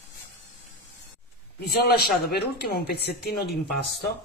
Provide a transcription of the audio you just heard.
Mi sono lasciato per ultimo un pezzettino di impasto.